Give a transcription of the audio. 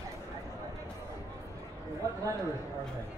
What letters are they?